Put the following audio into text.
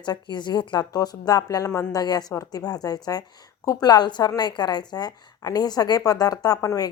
किस घेतला, तो सुद्धा आपल्याला मंद गॅसवरती भाजायचा आहे. खूप लालसर नाही करायचा आहे. आणि हे सगळे पदार्थ आपण.